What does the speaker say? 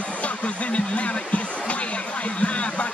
Circles in Atlanta, it's square. Line by.